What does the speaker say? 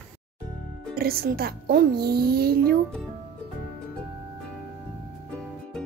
Acrescentar o milho.